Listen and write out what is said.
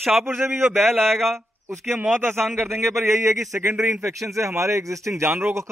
शाहपुर से भी जो बैल आएगा उसकी हम मौत आसान कर देंगे, पर यही है कि सेकेंडरी इन्फेक्शन से हमारे एग्जिस्टिंग जानवरों को।